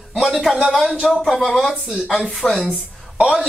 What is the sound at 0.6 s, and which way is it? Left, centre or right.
Speech, centre.